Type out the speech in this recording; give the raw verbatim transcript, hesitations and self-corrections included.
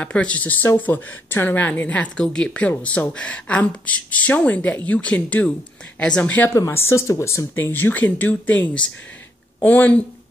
I purchased a sofa, turn around and have to go get pillows. So I'm showing that you can do, as I'm helping my sister with some things, you can do things on.